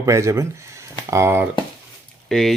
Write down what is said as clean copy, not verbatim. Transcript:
পেয়ে যাবেন। আর এই